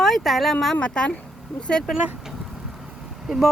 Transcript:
ย ต๋ายแล้ว มา บ่ตัน มันเสร็จไปละ ตี้บอ